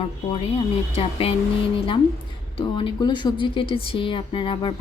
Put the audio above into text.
পরে আমি একটা প্যান নিয়ে নিলাম। তো অনেকগুলো সবজি কেটেছি, আপনারা আবার।